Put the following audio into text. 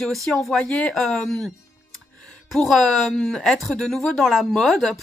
J'ai aussi envoyé pour être de nouveau dans la mode.